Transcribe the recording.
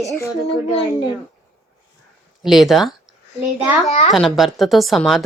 లేదా లేదా తన భర్తతో.